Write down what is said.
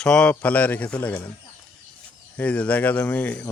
সব ফেলায় রেখে চলে গেলেন। এই যে জায়গা জমি।